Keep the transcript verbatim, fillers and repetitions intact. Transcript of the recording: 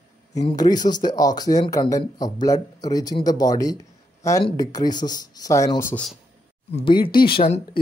Increases the oxygen content of blood reaching the body and decreases cyanosis. B T shunt.